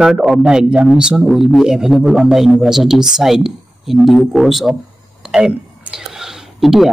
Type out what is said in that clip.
Card of the examination will be available on the university site in due course of time. এতিয়া।